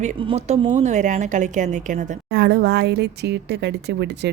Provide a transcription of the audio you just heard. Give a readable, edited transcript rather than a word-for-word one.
മൊത്തം 3 പേരാണ് കളിക്കാൻ നിൽക്കുന്നത്. ഒരാൾ വായിൽ ചീട്ട് കടിച്ച് പിടിച്ചിട്ട്.